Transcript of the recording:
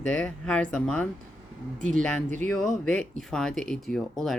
De her zaman dillendiriyor ve ifade ediyor olarak.